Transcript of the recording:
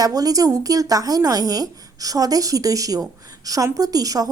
কেবলই যে উকিল তাহাই নহে, স্বদেশ হিতৈষীও। সম্প্রতি।